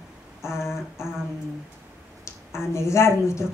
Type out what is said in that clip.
a negar nuestros